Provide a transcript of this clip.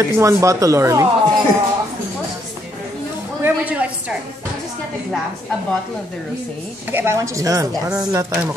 Getting one bottle, Orly. Where would you like to start? I'll just get a glass, a bottle of the rosé. Okay, but I want you to taste the Yan, para lahat tayo.